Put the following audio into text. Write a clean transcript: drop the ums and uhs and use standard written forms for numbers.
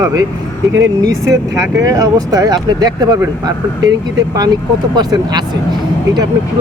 হবে। এখানে নিচে থাকা অবস্থায় আপনি দেখতে পারবেন আপনার ট্যাঙ্কিতে পানি কত পার্সেন্ট আছে। এটা আপনি পুরো।